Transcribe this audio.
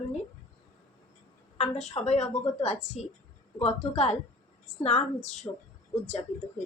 আমরা সবাই অবগত আছি, গতকাল স্নান উৎসব উদযাপিত হয়েছে।